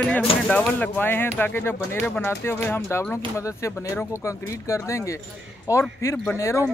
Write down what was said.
लिए हमने डावल लगवाए हैं ताकि जब बनेरे बनाते हुए हम डावलों की मदद से बनेरों को कंक्रीट कर देंगे और फिर बनेरों।